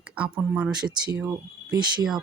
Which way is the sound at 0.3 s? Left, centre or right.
Centre.